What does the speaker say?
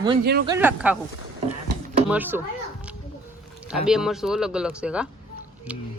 મુંજીનું કેટલાક ખાવું? મરસું, આ બે મરસું અલગ અલગ છે કા?